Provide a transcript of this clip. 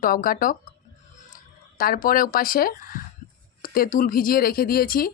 টকগাটক। তারপরে ওপাশে তেঁতুল ভিজিয়ে রেখে দিয়েছি।